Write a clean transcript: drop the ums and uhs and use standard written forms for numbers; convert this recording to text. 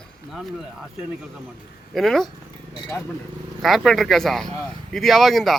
ನಾನು ಆಸ್ತಿಯನ್ನು ಕೆಲಸ ಮಾಡ್ತೀನಿ. ಏನೇನು? ಕಾರ್ಪೆಂಟ್ರ್. ಕಾರ್ಪೆಂಟ್ರ್ ಕೆಲಸ. ಇದು ಯಾವಾಗಿಂದ?